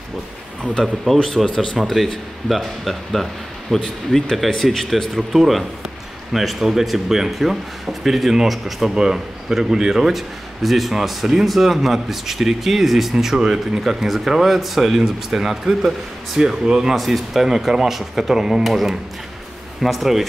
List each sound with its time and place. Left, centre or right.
1.0 s a man's voice: centre
16.6 s speech: right
16.9 s a man's voice: centre